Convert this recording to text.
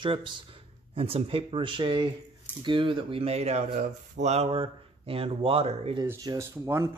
Strips and some papier-mâché goo that we made out of flour and water. It is just one